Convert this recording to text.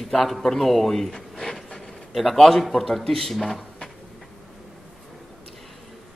Per noi è una cosa importantissima.